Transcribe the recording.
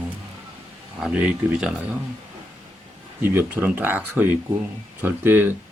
아주 A급이잖아요. 입엽처럼 딱 서 있고 절대.